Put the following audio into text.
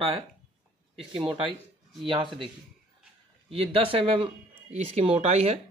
है। इसकी मोटाई यहाँ से देखिए, ये 10 mm इसकी मोटाई है।